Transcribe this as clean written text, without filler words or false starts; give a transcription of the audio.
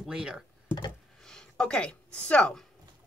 later. Okay, so.